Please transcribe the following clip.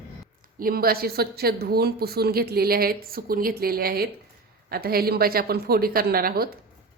लिंब असे स्वच्छ धुवून पुसून घेतलेले आहेत, सुकून घेतलेले आहेत. आता ह्या लिंबाची आपण फोडी करणार आहोत.